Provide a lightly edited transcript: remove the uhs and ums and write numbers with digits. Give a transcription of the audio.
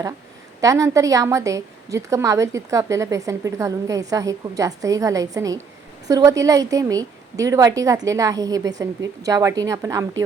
त्यानंतर यामध्ये जितकं मावेल तितकं आपल्याला बेसन पीठ घालून घ्यायचं आहे, खूप जास्तही घालायचं नाही. सुरुवातीला इथे मी 1.5 वाटी घातलेलं आहे हे बेसन पीठ, ज्या वाटीने आपण आमटी.